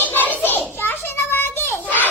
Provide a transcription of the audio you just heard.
ಶಾಸನವಾಗಿ.